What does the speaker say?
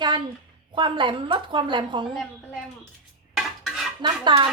กันความแหลมลดความแหลมของ แหลมแหลม น้ำตาล